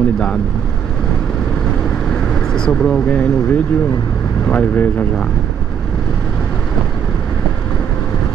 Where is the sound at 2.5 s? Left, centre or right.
Centre.